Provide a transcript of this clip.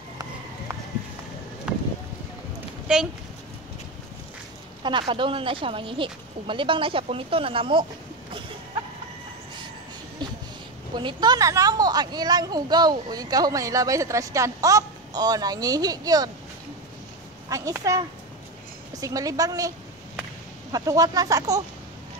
Ting. Kana padong na na siya mangihi. Ug malibang na siya punito na namo. Punito na namo ang ilang hugaw. Ug ikaw man ilabay sa trash can. Op! Oh, nangihi gyud. Ang isa. Basig malibang ni. Matuwat lang sa ako.